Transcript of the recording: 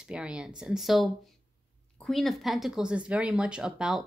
Experience. And so Queen of Pentacles is very much about